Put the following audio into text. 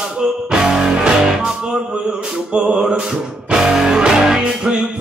My butt will your buttercup. Cream.